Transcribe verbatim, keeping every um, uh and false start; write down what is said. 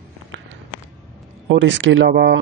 और इसके अलावा।